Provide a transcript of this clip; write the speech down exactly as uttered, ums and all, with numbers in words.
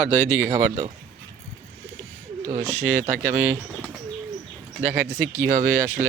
দাও, এদিকে খাবার দাও। তো সে তাকে আমি দেখাইতেছি কিভাবে আসলে।